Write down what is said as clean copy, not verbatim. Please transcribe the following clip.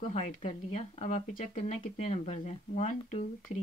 को हाइड कर लिया। अब आपको चेक करना है कितने नंबर्स हैं, 1 2 3।